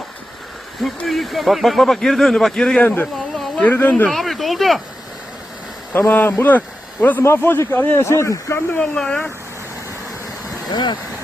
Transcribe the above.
Köprüyü yıkabilir. Bak bak bak bak, geri döndü, bak geri geldi. Allah Allah Allah. Geri döndü. Doldu abi, doldu. Tamam, burası mahvolacak. Araya şey. Abi tıkandı vallahi ya. Evet.